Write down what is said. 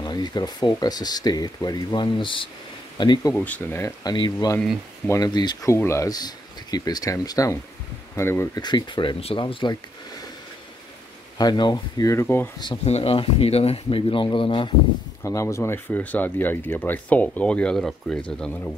And he's got a Focus Estate where he runs an EcoBoost in it, and he run one of these coolers to keep his temps down, and it worked a treat for him. So that was like, I don't know, a year ago, something like that. He done it, maybe longer than that. And that was when I first had the idea. But I thought with all the other upgrades I'd done that I